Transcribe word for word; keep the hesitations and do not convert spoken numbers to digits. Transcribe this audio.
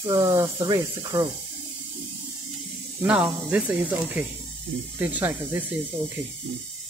Uh, three screw. Now this is okay. They check this is okay.